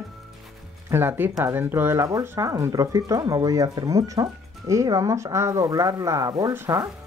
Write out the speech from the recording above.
La tiza dentro de la bolsa, un trocito, no voy a hacer mucho. Y vamos a doblar la bolsa.